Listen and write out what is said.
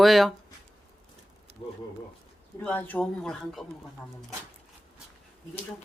뭐예요? 뭐야? 이리 와, 좋은 물 한껏 먹어 남은 거. 이게 좀.